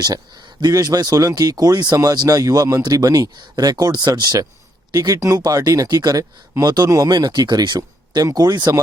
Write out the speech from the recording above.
છે. દિવેશભાઈ સોલંકી કોળી સમાજના યુવા મંત્રી બની રેકોર્ડ સર્જશે. ટિકિટનું પાર્ટી નક્કી કરે, મતોનું અમે નક્કી કરીશું, તેમ કોળી સમાજ.